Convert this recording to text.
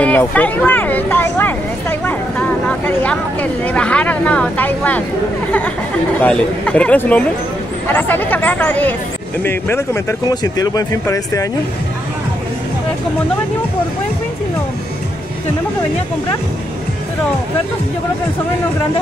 En la Está igual, está igual, está igual. No, no, que digamos que le bajaron, no, está igual. Vale. ¿Pero cuál es su nombre? Araceli Cabrera Rodríguez. ¿Me van a comentar cómo sintió el Buen Fin para este año? Pues como no venimos por Buen Fin, sino tenemos que venir a comprar, pero ofertas yo creo que son en los grandes.